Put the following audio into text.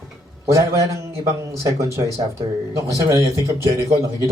Wala nang ibang second choice after. No, kasi when I think of Jericho, nakikita